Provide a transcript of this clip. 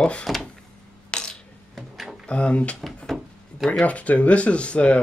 Off, and what you have to do, this is